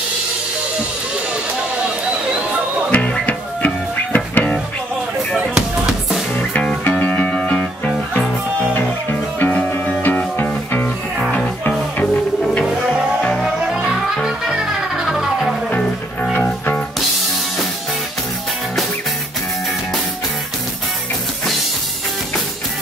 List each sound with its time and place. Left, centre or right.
2.9 s music: centre
5.5 s music: centre
7.0 s music: centre
13.2 s music: centre
16.4 s music: centre